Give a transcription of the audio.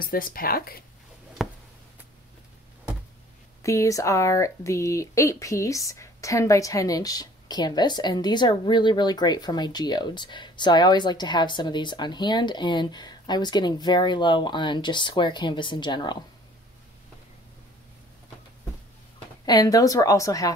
This pack. These are the 8-piece 10 by 10 inch canvas, and these are really, really great for my geodes. So I always like to have some of these on hand, and I was getting very low on just square canvas in general. And those were also half